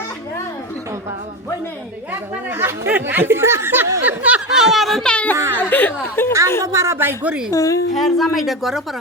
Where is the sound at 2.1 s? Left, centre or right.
Right.